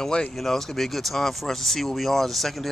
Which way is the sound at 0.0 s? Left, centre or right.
Centre.